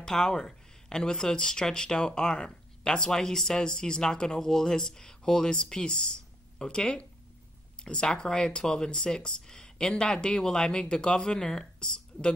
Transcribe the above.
Power and with a stretched out arm. That's why he says he's not going to hold his peace. Okay? Zechariah 12:6. In that day will I make the governors